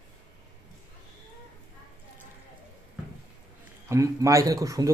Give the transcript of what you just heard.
মা এখানে খুব সুন্দর।